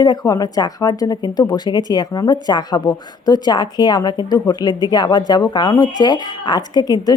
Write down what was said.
দেখো আমরা চা খাওয়ার জন্য কিন্তু বসে গেছি, এখন আমরা চা খাবো। তো চা খেয়ে আমরা কিন্তু হোটেলের দিকে আবার যাব, কারণ হচ্ছে আজকে কিন্তু।